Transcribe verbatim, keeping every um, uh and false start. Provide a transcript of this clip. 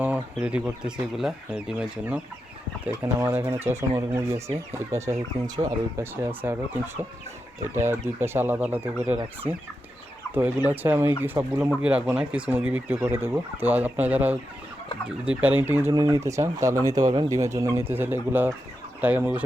Ready করতেছি এগুলা ডিমের জন্য। তো এখানে আমার এখানে ছশো মুরগি আছে, এই পাশে আছে তিনশো আর ওই পাশে আছে আরও তিনশো। এটা দুই পাশে আলাদা আলাদা করে রাখছি। তো এগুলো হচ্ছে আমি সবগুলো মুরগি রাখবো না, কিছু মুরগি বিক্রি করে দেবো। তো আপনারা যারা যদি প্যারেন্টিংয়ের জন্য নিতে চান তাহলে নিতে পারবেন, ডিমের জন্য নিতে চাইলে এগুলা টাইগার মুরগি।